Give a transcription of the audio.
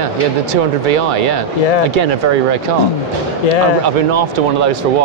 Yeah, the 200VI, yeah. Yeah. Again, a very rare car. Yeah. I've been after one of those for a while.